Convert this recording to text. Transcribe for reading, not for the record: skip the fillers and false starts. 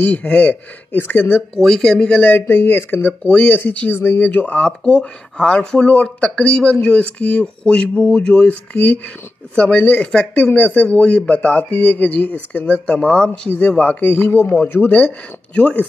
है। इसके अंदर कोई केमिकल ऐड नहीं है, इसके अंदर कोई ऐसी चीज़ नहीं है जो आपको हार्मफुल हो। और तकरीबन जो इसकी खुशबू, जो इसकी समझ लें इफ़ेक्टिवनेस है, वो ये बताती है कि जी इसके अंदर तमाम चीज़ें वाकई ही वो मौजूद हैं जो इस।